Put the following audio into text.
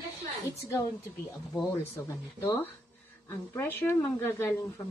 It's going to be a ball. So, ganito. Ang pressure manggagaling from